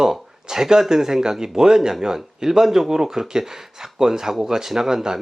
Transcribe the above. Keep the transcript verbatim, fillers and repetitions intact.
제가 든 생각이 뭐였냐면, 일반적으로 그렇게 사건 사고가 지나간 다음에